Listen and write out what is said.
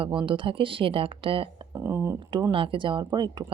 গন্ধ থাকে, সে ডাকটা একটু নাকে যাওয়ার পর একটু।